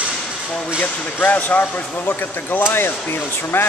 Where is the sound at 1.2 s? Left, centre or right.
Left.